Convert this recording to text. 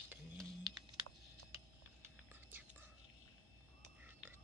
ね。